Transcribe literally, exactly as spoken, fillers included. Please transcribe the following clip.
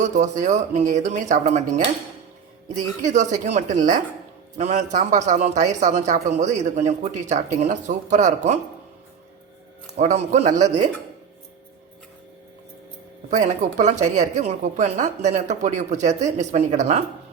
தோசையோ நீங்கள் எதுவுமே சாப்பிட மாட்டீங்க. இது இட்லி தோசைக்கும் மட்டும் இல்லை, நம்ம சாம்பார் சாதம், தயிர் சாதம் சாப்பிடும்போது இது கொஞ்சம் கூட்டி சாப்பிட்டிங்கன்னா சூப்பராக இருக்கும், உடம்புக்கும் நல்லது. இப்போ எனக்கு உப்பெல்லாம் சரியாக இருக்குது. உங்களுக்கு உப்பு வேணுன்னா இந்த நேரத்தை பொடி உப்பு சேர்த்து மிக்ஸ் பண்ணிக்கிடலாம்.